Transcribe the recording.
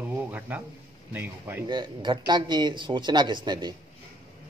वो घटना नहीं हो पाई। घटना की सूचना किसने दी?